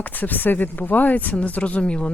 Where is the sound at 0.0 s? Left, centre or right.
Left.